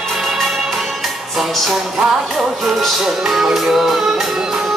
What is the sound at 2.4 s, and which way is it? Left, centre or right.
Music, centre.